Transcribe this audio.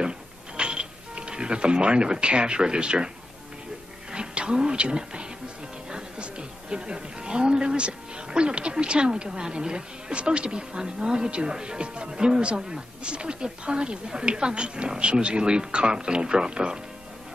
She's got the mind of a cash register. I told you, now, for heaven's sake, get out of this game. You know, you're a born loser. Well, look, every time we go out anywhere, it's supposed to be fun, and all you do is lose all your money. This is supposed to be a party. We're having fun. No, as soon as he leaves, Compton will drop out.